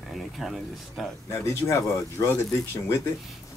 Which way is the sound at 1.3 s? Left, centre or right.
Left.